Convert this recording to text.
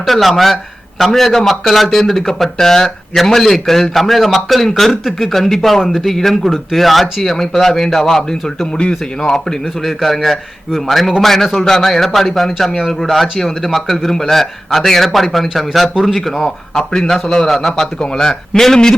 மட்டும் இல்லாம தமிழக மக்களால் தேர்ந்தெடுக்கப்பட்ட எம்எல்ஏக்கள் தமிழக மக்களின் கருத்துக்கு கண்டிப்பா வந்துட்டு இடம் கொடுத்து ஆட்சி அமைப்பதா வேண்டாவா அப்படின்னு சொல்லிட்டு முடிவு செய்யணும் அப்படின்னு சொல்லியிருக்காருங்க. இவர் மறைமுகமா என்ன சொல்றாருன்னா, எடப்பாடி பழனிசாமி அவர்களோட ஆட்சியை வந்துட்டு மக்கள் விரும்பல, அதை எடப்பாடி பழனிசாமி சார் புரிஞ்சுக்கணும் அப்படின்னு தான் சொல்ல வர்றாருன்னா பாத்துக்கோங்களேன். மேலும் இது